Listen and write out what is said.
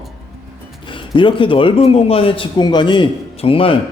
이렇게 넓은 공간의 집 공간이 정말